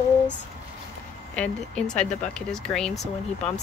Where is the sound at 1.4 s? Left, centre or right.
Centre.